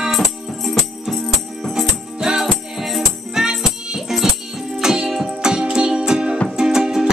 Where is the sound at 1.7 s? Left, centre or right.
Centre.